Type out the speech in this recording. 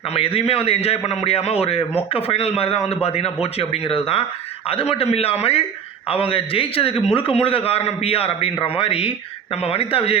நம்ம எதுவுமே வந்து என்ஜாய் பண்ண முடியாமல் ஒரு மொக்க ஃபைனல் மாதிரி தான் வந்து பார்த்தீங்கன்னா போச்சு அப்படிங்கிறது தான். அது மட்டும் இல்லாமல் அவங்க ஜெயிச்சதுக்கு முழுக்க முழுக்க காரணம் பிஆர் அப்படின்ற மாதிரி நம்ம வனிதா விஜய்.